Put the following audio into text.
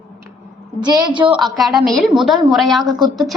ஜேஜோ அகாடமியில் முதல் முறையாக குத்துச்சண்டை.